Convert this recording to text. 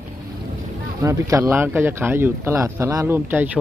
นะพิกัดร้านก็จะขายอยู่ตลาดสาราร่วมใจช